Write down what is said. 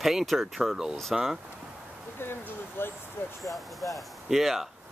Painter turtles, huh? Look at him with his legs stretched out in the back. Yeah.